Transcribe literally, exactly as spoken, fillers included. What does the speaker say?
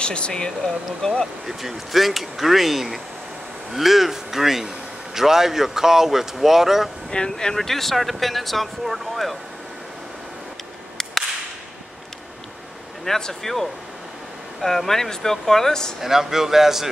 Efficiency uh, will go up. If you think green, live green. Drive your car with water. And, and reduce our dependence on foreign oil. And that's a fuel. Uh, my name is Bill Corliss. And I'm Bill Lazou.